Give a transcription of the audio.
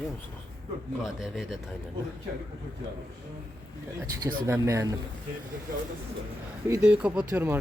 Biliyor musunuz? ADV detaylarını. Açıkçası ben beğendim. Videoyu kapatıyorum.